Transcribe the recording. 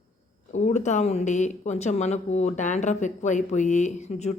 ఊడుతూ ఉండి కొంచెం మనకు డాండ్రఫ్ ఎక్కువ అయిపోయి జుట్టు.